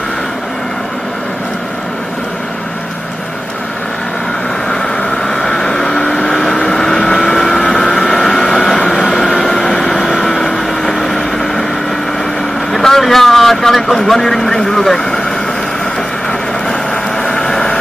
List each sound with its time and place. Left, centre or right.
5.2 s a sound: centre
6.2 s vehicle: centre
12.7 s vehicle: centre
13.7 s speech: centre
16.3 s vehicle: centre